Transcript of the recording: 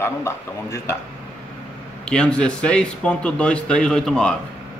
Não dá, então vamos digitar 516.2389.